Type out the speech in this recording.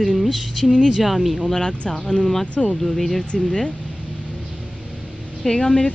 Çinili Camii olarak da anılmakta olduğu belirtildi. Peygamber